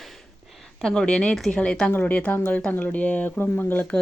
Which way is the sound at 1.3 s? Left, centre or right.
Centre.